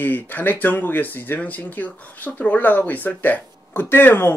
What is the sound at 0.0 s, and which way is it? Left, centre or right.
Speech, left.